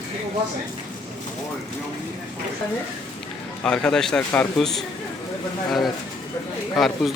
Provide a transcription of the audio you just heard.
Arkadaşlar karpuz. Evet. Karpuz.